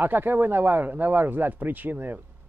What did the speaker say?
А каковы, на ваш взгляд, причины?